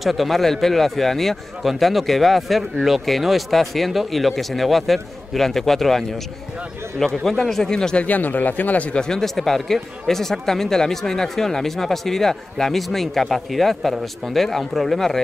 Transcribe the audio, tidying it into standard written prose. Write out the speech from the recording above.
A tomarle el pelo a la ciudadanía contando que va a hacer lo que no está haciendo y lo que se negó a hacer durante 4 años. Lo que cuentan los vecinos del Llano en relación a la situación de este parque es exactamente la misma inacción, la misma pasividad, la misma incapacidad para responder a un problema real.